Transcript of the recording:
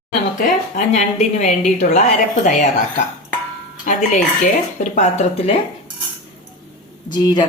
നമുക്ക് ആ ഞണ്ടിന് വേണ്ടിയിട്ടുള്ള അരപ്പ് തയ്യാറാക്കാം. അതിലേക്ക് ഒരു പാത്രത്തിൽ ജീരകം.